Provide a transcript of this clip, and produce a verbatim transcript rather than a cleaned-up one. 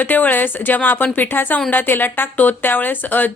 वेळेस जेव्हा आपण पिठाचा उंडा तेलात टाकतो त्यावेळेस.